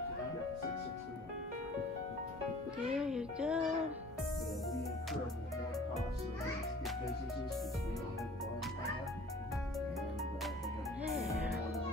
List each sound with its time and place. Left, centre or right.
2.9 s music: centre